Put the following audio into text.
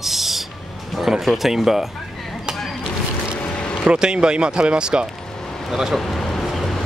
このプロテインバー。プロテインバー、今食べますか？食べましょう。